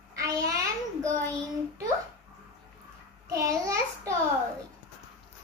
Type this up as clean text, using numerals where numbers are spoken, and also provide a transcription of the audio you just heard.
I am going to tell a story.